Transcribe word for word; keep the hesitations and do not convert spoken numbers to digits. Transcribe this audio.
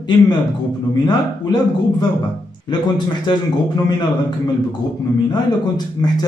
اما ب groupe nominal ولا ب groupe verbal. الا كنت محتاج groupe nominal غنكمل ب groupe nominal، الا كنت محتاج.